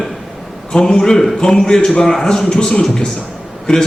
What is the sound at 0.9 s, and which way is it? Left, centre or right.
A man's voice, centre.